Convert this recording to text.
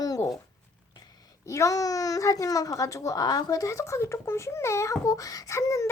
이런 사진만 봐가지고 아, 그래도 해석하기 조금 쉽네 하고 샀는데.